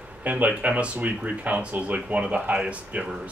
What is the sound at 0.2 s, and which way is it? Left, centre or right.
Speech, right.